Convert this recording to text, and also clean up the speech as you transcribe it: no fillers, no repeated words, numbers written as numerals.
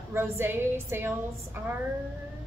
Rosé sales are